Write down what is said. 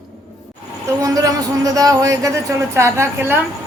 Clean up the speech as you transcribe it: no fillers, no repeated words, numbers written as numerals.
তো বন্ধুরা, আমার সন্ধ্যা দেওয়া হয়ে গেছে, চলো চাটা খেলাম।